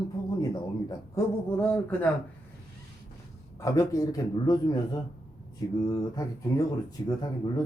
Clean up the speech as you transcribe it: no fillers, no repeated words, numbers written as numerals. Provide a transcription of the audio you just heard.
부분이 나옵니다. 그 부분을 그냥 가볍게 이렇게 눌러주면서 지긋하게 중력으로 지긋하게 눌러.